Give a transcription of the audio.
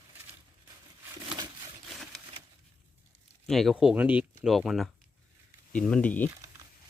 ใหญ่กว่าโคกนั่นอีก ดอกมันนะ ดินมันดี